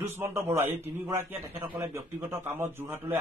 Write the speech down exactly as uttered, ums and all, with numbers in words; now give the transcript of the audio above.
পীয়ুষমন্ত বৰুৱা, এই তিনিগৰাকীয়ে তেখেতসকলে ব্যক্তিগত কামত যোৰহাটলৈ।